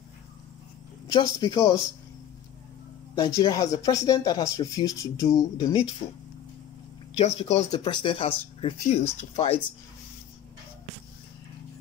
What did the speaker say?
Just because Nigeria has a president that has refused to do the needful, just because the president has refused to fight.